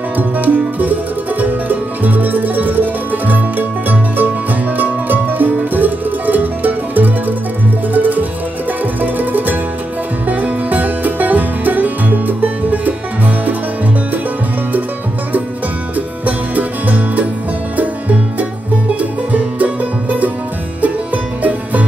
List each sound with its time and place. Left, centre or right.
0.2 s music: right
16.3 s music: right